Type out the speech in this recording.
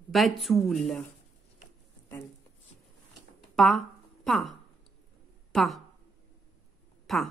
Batoul. Then papa, pa, pa.